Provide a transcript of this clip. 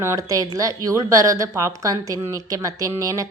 ನೋಡ್ತಾ ಇದ್ಲು. ಇವಳು ಬರೋದು ಪಾಪ್ಕಾರ್ನ್ ತಿನ್ನಲಿಕ್ಕೆ, ಮತ್ತೆ ಇನ್ನೇನು.